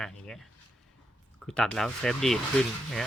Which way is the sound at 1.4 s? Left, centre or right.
Centre.